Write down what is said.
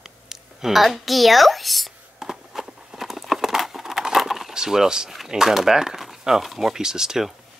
Argyros? Let's see what else. Anything on the back? Oh, more pieces too.